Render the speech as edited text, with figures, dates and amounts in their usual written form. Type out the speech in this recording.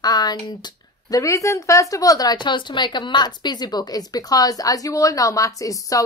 And the reason, first of all, that I chose to make a maths Busybook is because, as you all know, maths is so